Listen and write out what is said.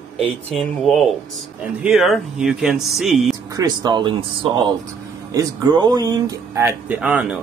18 volts. And here you can see crystalline salt is growing at the anode.